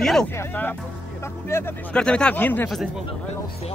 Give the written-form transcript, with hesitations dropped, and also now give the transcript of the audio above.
Vindo? O cara também tá vindo, né? Fazer.